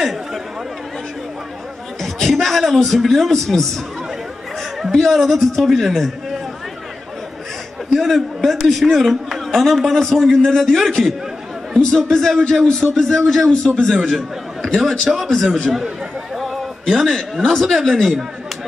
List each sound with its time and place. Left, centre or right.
0.0 s chatter: centre
2.0 s a man's voice: centre
5.1 s a man's voice: centre
7.9 s a man's voice: centre
14.8 s a man's voice: centre
16.8 s a man's voice: centre
17.6 s a man's voice: centre